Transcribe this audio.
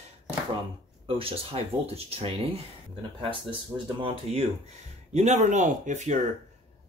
From OSHA's high voltage training, I'm going to pass this wisdom on to you. You never know if your